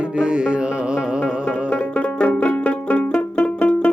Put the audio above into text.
ফিরে আয়।